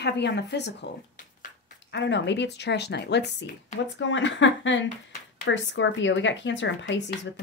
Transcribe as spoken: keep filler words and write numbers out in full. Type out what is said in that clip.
Heavy on the physical. I don't know. Maybe it's trash night. Let's see what's going on for Scorpio. We got Cancer and Pisces with the